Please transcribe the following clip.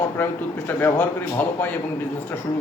পরে আমি টুথপেস্টটা ব্যবহার করি, ভালো পাই এবং বিজনেসটা শুরু।